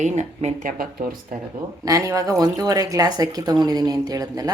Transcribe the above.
ಮೆಂತ್ಯ ಬಾತ್ ತೋರಿಸ್ತಾ ಇರೋದು. ನಾನಿವಾಗ 1.5 ಗ್ಲಾಸ್ ಅಕ್ಕಿ ತೊಗೊಂಡಿದ್ದೀನಿ ಅಂತ ಹೇಳಿದ್ನಲ್ಲ.